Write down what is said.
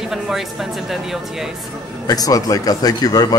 Even more expensive than the OTAs. Excellent, Lenka. Thank you very much.